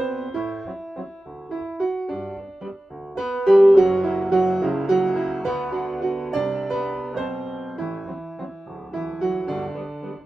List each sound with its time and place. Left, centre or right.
0.0 s music: centre
0.3 s music: centre
2.0 s music: centre
3.2 s music: centre
7.5 s music: centre